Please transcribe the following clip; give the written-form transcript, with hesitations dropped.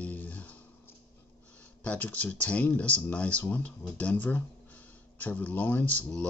Patrick Surtain, that's a nice one with Denver. Trevor Lawrence,